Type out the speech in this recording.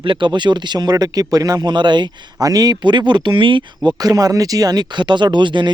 आपल्या कपाशीवरती 100% परिणाम होणार आहे आणि पुरेपूर तुम्ही वखर मारण्याची आणि खताचा डोस देण्याची.